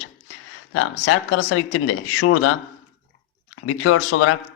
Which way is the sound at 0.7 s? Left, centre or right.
Left.